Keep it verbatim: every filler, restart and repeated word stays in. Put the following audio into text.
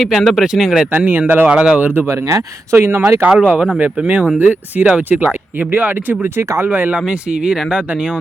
இப்போ எந்த பிரச்சனையும் கிடையாது. தண்ணி எந்த அளவு அழகாக வருது பாருங்கள். ஸோ இந்த மாதிரி கால்வாவை நம்ம எப்பவுமே வந்து சீராக வச்சுக்கலாம். எப்படியோ அடிச்சு பிடிச்சி கால்வாய் எல்லாமே சீவி ரெண்டாவது தண்ணியும்.